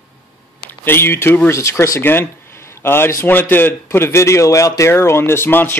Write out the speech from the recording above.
Hey YouTubers, it's Chris again. I just wanted to put a video out there on this Monster.